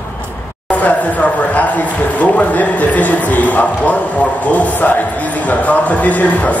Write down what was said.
Classes are for athletes with lower limb deficiency on one or both sides using a competition.